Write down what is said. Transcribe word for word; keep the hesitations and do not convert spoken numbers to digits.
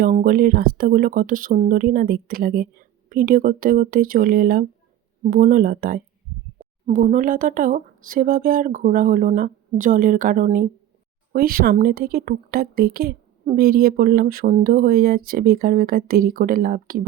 জঙ্গলের রাস্তাগুলো কত সুন্দরই না দেখতে লাগে। ভিডিও করতে করতে চলে এলাম বনলতায়। বনলতাটাও সেভাবে আর ঘোরা হলো না জলের কারণেই। ওই সামনে থেকে টুকটাক দেখে বেরিয়ে পড়লাম, সন্ধেও হয়ে যাচ্ছে, বেকার বেকার দেরি করে লাভ কী।